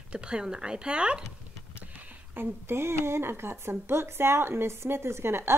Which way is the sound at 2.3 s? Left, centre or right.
Right.